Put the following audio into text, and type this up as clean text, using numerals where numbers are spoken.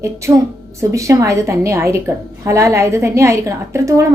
ഏറ്റവും സുഭിക്ഷമായത് തന്നെ ആയിരിക്കണം, ഹലാലായത് തന്നെ ആയിരിക്കണം. അത്രത്തോളം.